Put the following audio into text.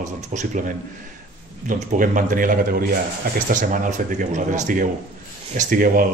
Doncs possiblement, doncs, puguem mantenir la categoria aquesta setmana el fet de que vosaltres estigueu al,